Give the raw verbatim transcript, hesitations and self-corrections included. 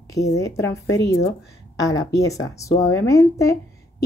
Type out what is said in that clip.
quede transferido a la pieza suavemente.